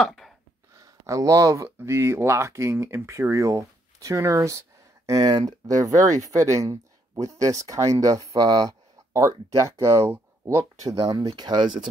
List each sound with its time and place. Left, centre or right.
0.0 s a sound: centre
0.7 s speech: right
1.8 s speech: right
8.4 s speech: right
9.7 s speech: right
11.1 s speech: right